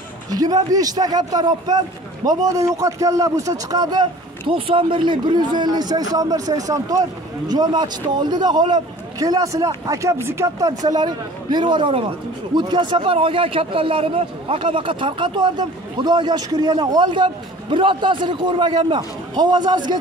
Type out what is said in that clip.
25 ta kaptar olibman. Mabodo yo'qotganlar bo'lsa chiqadi. 91 150 81 84 Juma masjidi oldida qolib kelasizlar, aka bizni kaptar desalaring berib yuboraman. O'tgan safar olgan kaptarlarimni baqa-baqa tarqatib yubordim. Xudoga shukr yana oldim. Birortasini ko'rmaganman. Havozasiga.